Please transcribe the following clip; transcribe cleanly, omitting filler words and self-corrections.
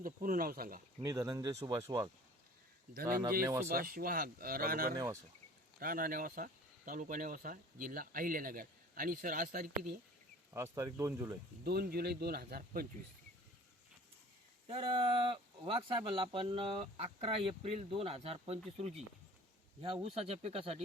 तुमचं पूर्ण नाव सांगा. मी धनंजय सुभाष वाघ. धनंजय नेवासा, सुभाष वाघ, राहणार तालुका नेवासा. राहणार नेवासा, तालुका नेवासा, जिल्हा अहिल्यानगर. आणि सर, आज तारीख किती आहे? आज तारीख 2 जुलै. 2 जुलै 2025. तर वाघ साहेबांना आपण 11 एप्रिल 2025 रोजी ह्या ऊसाच्या पिकासाठी.